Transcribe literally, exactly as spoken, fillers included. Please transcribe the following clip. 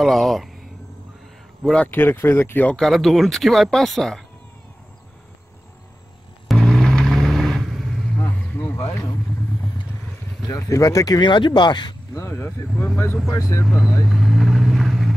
Olha lá, ó. Buraqueira que fez aqui, ó. O cara do ônibus que vai passar. Ah, não vai não. Já ficou. Ele vai ter que vir lá de baixo. Não, já ficou mais um parceiro pra nós.